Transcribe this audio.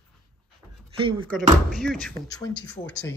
Here we've got a beautiful 2014